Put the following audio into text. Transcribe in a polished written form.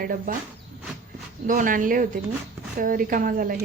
डब्बा दोन आणले होते मी, तर रिकामा झाला.